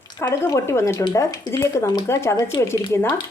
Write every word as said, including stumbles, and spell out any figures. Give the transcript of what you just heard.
കടുക് പൊട്ടി വന്നിട്ടുണ്ട്. ഇതിലേക്ക് നമുക്ക് ചതച്ച് വെച്ചിരിക്കുന്ന